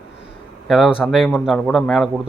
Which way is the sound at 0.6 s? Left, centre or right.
Centre.